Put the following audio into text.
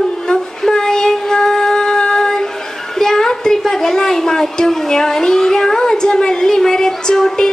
മയങ്ങാൻ. രാത്രി പകലായി മാറ്റും ഞാൻ ഈ രാജമല്ലി മരച്ചോട്ടിൽ.